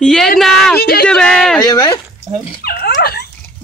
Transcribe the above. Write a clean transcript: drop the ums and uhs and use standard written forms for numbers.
1, ideme! A ideme?